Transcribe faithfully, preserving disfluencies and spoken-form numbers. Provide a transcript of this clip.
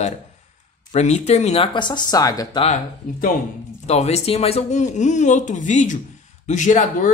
Galera. Pra mim terminar com essa saga, tá? Então, talvez tenha mais algum um outro vídeo do gerador.